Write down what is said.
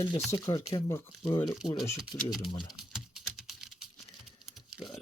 Elde sıkarken bak böyle uğraşıp duruyordum bunu. Böyle.